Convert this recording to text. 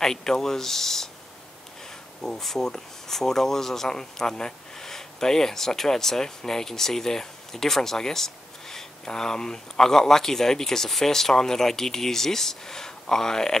$8 or $4 or something, I don't know. But yeah, it's not too bad. So now you can see the difference, I guess. I got lucky though, because the first time that I did use this, I